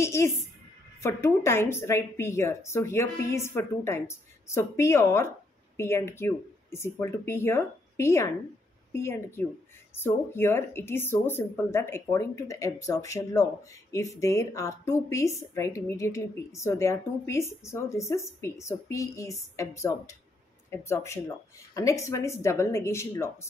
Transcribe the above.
Is for 2 times, write P here. So here P is for 2 times. So P or P and Q is equal to P here, P and P and Q. So here it is so simple that according to the absorption law, if there are 2 P's, write immediately P. So there are 2 P's, so this is P. So P is absorbed, absorption law. And next one is double negation law.